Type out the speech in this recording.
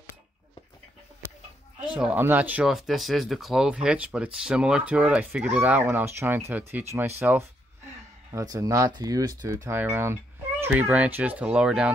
So I'm not sure if this is the clove hitch, but it's similar to it. I figured it out when I was trying to teach myself. It's a knot to use to tie around tree branches to lower down.